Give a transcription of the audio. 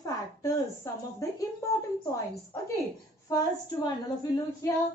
Factors, some of the important points. Okay, first one, all of you look here.